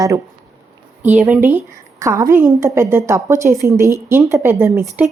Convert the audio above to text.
ఏవండి, కావ్య ఇంత పెద్ద తప్పు చేసింది, ఇంత పెద్ద మిస్టేక్.